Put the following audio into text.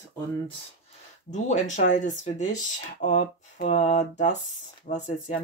Und du entscheidest für dich, ob das, was jetzt hier